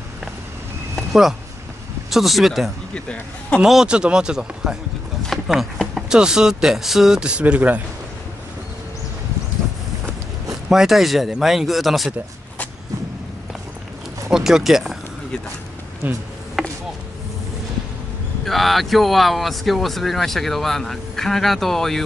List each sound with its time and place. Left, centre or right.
0.9 s a sound: centre
2.0 s speech: centre
2.9 s speech: centre
3.6 s speech: centre
10.5 s speech: centre
14.3 s speech: centre
16.0 s speech: right
16.6 s chop: centre
18.4 s speech: centre